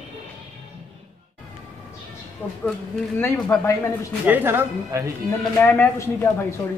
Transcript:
नहीं भाई, मैंने कुछ नहीं यही था ना? मैं कुछ नहीं किया भाई, सॉरी।